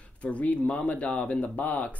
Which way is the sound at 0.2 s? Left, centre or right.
Left.